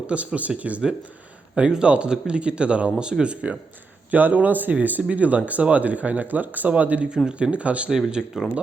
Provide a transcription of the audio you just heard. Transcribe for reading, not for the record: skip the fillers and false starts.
0.08'di. %6'lık bir likidite daralması gözüküyor. Cari oran seviyesi bir yıldan kısa vadeli kaynaklar kısa vadeli yükümlülüklerini karşılayabilecek durumda.